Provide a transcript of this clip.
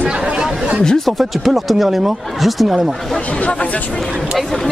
Juste en fait, tu peux leur tenir les mains, juste tenir les mains.